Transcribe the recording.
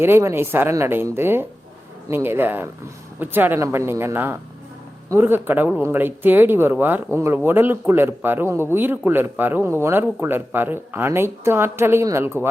இறைவனை சரணடைந்து நீங்கள் இதை உச்சாடனம் பண்ணிங்கன்னா முருகக் கடவுள் உங்களை தேடி வருவார். உங்கள் உடலுக்குள்ளே இருப்பார், உங்கள் உயிருக்குள்ளே இருப்பார், உங்கள் உணர்வுக்குள்ளே இருப்பார், அனைத்து ஆற்றலையும் நல்குவார்.